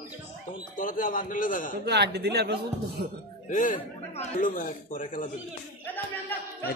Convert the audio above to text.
তোরা তো মাগনালে জায়গা। তো আড্ডি দিলে আপনার। এ পরে খেলা দিল।